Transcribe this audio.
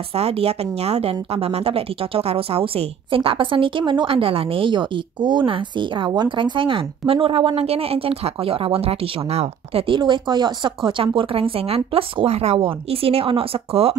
Dia kenyal dan tambah mantap lek dicocol karo sause. Sing tak pesen iki menu andalane yaiku nasi rawon krengsengan. Menu rawon nang kene encen gak koyok rawon tradisional. Dadi luwih koyok sego campur krengsengan plus kuah rawon. Isine ono sego,